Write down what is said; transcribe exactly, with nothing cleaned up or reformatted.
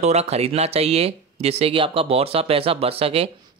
कटोरा खरीदना चाहिए, जिससे कि आपका बहुत सा पैसा बच सके।